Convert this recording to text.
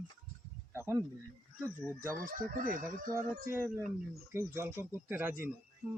এখন তো জোর জবরদস্তি করে এভাবে তো আর হচ্ছে কেউ জলকর করতে রাজি না।